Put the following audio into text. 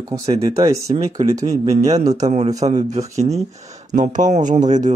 Conseil d'État a estimé que les tenues de Benlian, notamment le fameux burkini, n'ont pas engendré de